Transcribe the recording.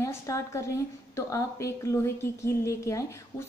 Start कर रहे हैं तो आप एक लोहे की कील लेके आएँ, उस।